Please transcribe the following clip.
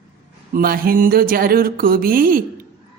মাহেন্দ্র জারুর কবি।